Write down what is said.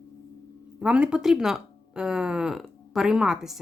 Вам не потрібно перейматися.